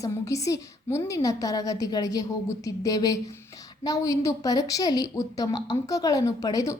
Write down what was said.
ಮುಗಿಸಿ ಮುಂದಿನ ತರಗತಿಗಳಿಗೆ ಹೋಗುತ್ತಿದ್ದೇವೆ. ನಾವು ಇಂದು ಪರೀಕ್ಷೆಯಲ್ಲಿ ಉತ್ತಮ ಅಂಕಗಳನ್ನು ಪಡೆದು.